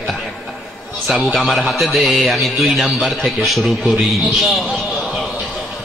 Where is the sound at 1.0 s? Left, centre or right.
Centre.